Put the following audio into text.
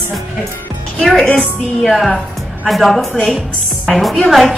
Here is the adobo flakes. I hope you like